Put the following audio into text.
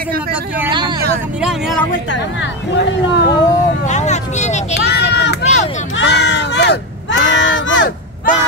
Se notó quién era más miedosa. Mira, mira la vuelta. Cama tiene que irse con ¡Vamos! ¡Vamos!